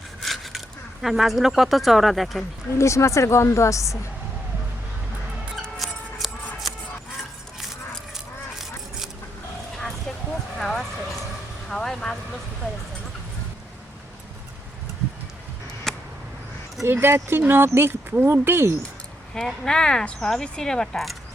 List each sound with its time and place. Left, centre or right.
0.2 s a sound: centre
1.0 s speech: centre
2.7 s a woman's voice: left
5.8 s music: centre
7.6 s a sound: centre
10.6 s clip-clop: centre
11.7 s vehicle: centre
15.9 s a sound: centre
16.8 s speech: right
19.3 s speech: centre